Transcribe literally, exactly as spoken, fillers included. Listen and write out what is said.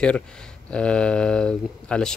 آه على.